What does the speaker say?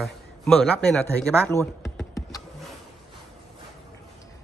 Mở nắp lên là thấy cái bát luôn.